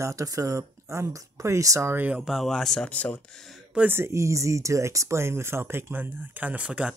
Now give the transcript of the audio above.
Dr. Philip. I'm pretty sorry about last episode, but it's easy to explain without Pikmin. I kind of forgot.